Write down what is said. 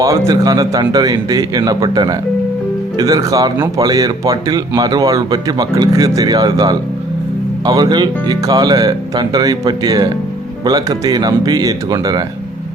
பாவத்திற்கான தண்டனை என்று எண்ணப்பட்டன. இதற்கு காரணம் பழைய ஏற்பாட்டில் மறுவாழ்வு பற்றி மக்களுக்கு தெரியாததால் அவர்கள் இக்கால தண்டனை பற்றிய விளக்கத்தை நம்பி ஏற்றுக்கொண்டனர்.